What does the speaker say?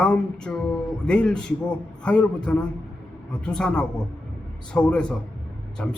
다음 주 내일 쉬고 화요일부터는 두산하고 서울에서 잠시.